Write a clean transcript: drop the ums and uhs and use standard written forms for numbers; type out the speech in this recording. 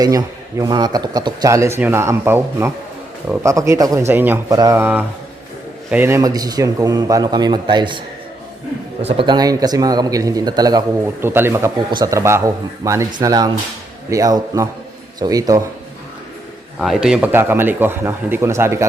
Inyo yung mga katok-katok challenge nyo na ampaw, no? So, papakita ko rin sa inyo para kayo na yung magdesisyon kung paano kami mag-tiles. So, sa pagka ngayon kasi, mga kamukil, hindi na talaga ako totally makapokus sa trabaho. Manage na lang layout, no? So ito yung pagkakamali ko, no? Hindi ko nasabi.